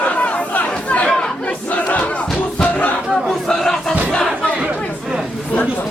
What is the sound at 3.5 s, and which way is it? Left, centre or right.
Music, centre.